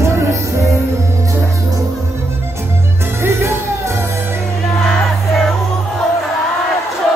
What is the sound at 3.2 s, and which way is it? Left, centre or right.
Music, right.